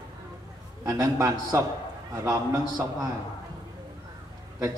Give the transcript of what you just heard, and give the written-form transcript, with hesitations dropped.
អាហ្នឹងបានសុខ អារម្មណ៍ហ្នឹងសុខហើយ។ តែ